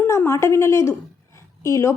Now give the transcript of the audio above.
నా మాట వినలేదు. ఈ.